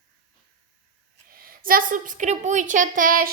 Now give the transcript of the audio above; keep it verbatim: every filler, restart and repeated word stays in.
Zasubskrybujcie też.